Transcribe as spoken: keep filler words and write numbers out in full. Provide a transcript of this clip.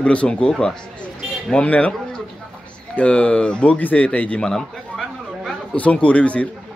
Ibra Sonko quoi. Moom nee na boo gisee tey ji maanaam Sonko réussir.